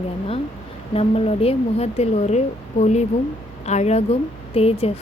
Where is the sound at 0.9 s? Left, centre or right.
Left.